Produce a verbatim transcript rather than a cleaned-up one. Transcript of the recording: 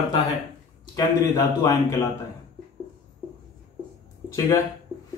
करता है, केंद्रीय धातु आयन कहलाता है, ठीक है।